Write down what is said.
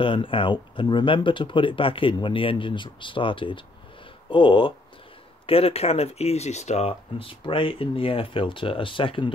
Out and remember to put it back in when the engine's started, or get a can of EasyStart and spray it in the air filter a second